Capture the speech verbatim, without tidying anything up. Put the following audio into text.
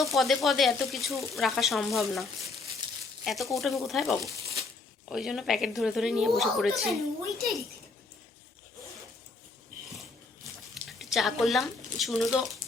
পদে পদে এত কিছু রাখা সম্ভব না, এত কৌটো আমি কোথায় পাবো? ওই জন্য প্যাকেট ধরে ধরে নিয়ে বসে পড়েছি। ওইটাই। চা করলাম, শুনু তো।